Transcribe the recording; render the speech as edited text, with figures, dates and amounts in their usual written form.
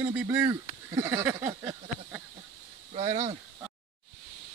Gonna be blue. Right on.